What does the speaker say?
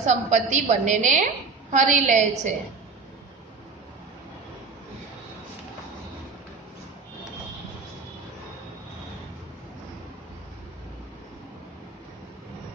સંપત્તિ બંનેને હરી લે છે.